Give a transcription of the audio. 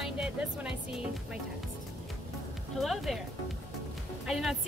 It. This one I see my text. Hello there. I did not see.